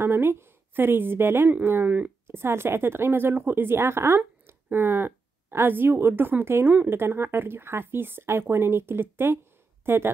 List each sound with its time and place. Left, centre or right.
0.0 s a woman's voice: right
2.2 s speech: right